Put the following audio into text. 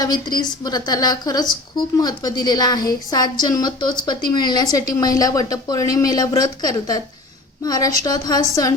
सावित्री व्रताला खरंच खूप महत्त्व दिलेलं आहे. 7 जन्म तोच पती मिळण्यासाठी महिला वटपौर्णिमेला व्रत करतात. महाराष्ट्रात हा सण.